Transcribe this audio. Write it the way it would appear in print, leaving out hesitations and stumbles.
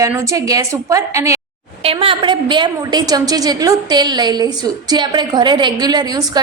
છે ગેસ ઉપર અને એમાં આપણે 2 મોટી ચમચી જેટલું તેલ લઈ લઈશું, જે આપણે ઘરે રેગ્યુલર યુઝ.